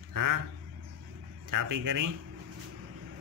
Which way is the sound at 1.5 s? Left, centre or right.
Right.